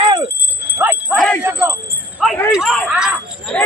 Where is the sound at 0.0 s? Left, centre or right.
Centre.